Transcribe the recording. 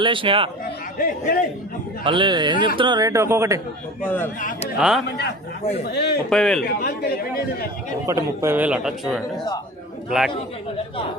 పల్లేసినాయా? పల్లె ఏం చెప్తున్నావు రేటు ఒక్కొక్కటి? ఆ? 30,000 ఒకటి, 30,000 అట. చూడండి, బ్లాక్.